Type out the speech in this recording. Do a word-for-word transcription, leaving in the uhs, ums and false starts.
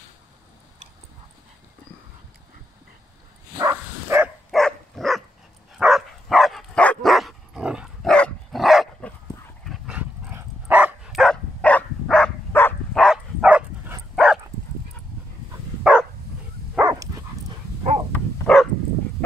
(no speech)